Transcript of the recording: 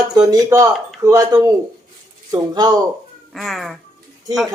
ตัวนี้ก็คือว่าต้องส่งเข้า ที่